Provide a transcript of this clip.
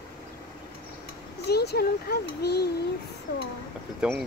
Gente, eu nunca vi isso. Aqui tem um